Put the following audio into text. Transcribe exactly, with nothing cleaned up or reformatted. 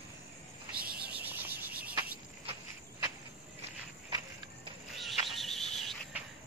(no speech)